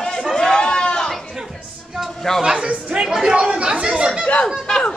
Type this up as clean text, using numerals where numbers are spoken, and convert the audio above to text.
Take this. Go, Glasses? Take the glasses! Go, go!